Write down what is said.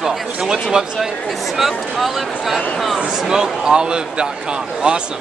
Yes. And what's the website? Thesmokedolive.com. Thesmokedolive.com. Awesome.